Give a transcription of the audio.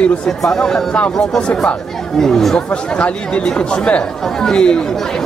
Séparé وكتلقى un blanco séparé. Donc فاش تلقى l'idée اللي كتجمع.